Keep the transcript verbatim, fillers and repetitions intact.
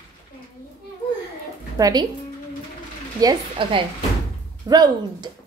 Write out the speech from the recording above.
Ready? Yes, okay. Road.